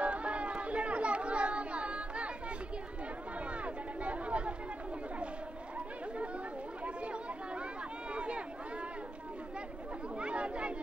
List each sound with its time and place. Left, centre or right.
0.0 s chatter: right
3.6 s chatter: right
6.8 s chatter: right
8.1 s a sound: right
10.1 s chatter: right